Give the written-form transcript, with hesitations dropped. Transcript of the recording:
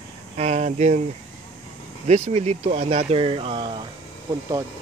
And then this will lead to another puntod.